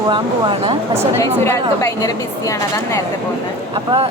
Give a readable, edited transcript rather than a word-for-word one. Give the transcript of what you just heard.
പോവാൻ പോവാണ്. പക്ഷെ അതിന് മുമ്പ് ഒരാൾക്ക് ഭയങ്കര ബിസിയാണ്, അതാണ് നേരത്തെ പോകുന്നത്. അപ്പോൾ.